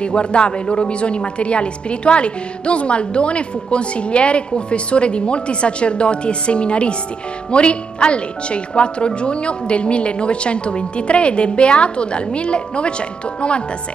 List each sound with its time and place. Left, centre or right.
0.0 s a woman's voice: left